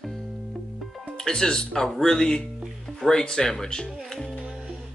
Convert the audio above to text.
This is a really great sandwich.